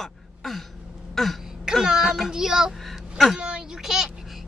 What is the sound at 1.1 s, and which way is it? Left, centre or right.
Throat clearing, centre.